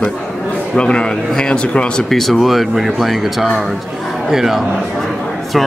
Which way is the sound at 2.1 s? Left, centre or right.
Centre.